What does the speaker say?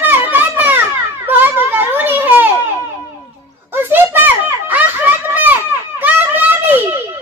अमल करना बहुत जरूरी है। उसी पर आखिरत में कामयाबी।